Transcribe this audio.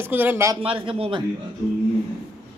इसको जरा लात मार इसके मुंह में। अतुलनीय है।